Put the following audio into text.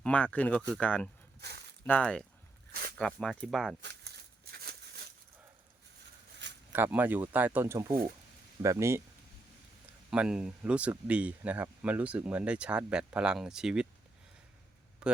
มากขึ้นก็คือการ ได้ กลับมาที่บ้าน กลับมาอยู่ใต้ต้นชมพู่แบบนี้ มันรู้สึกดีนะครับ มันรู้สึกเหมือนได้ชาร์จแบตพลังชีวิต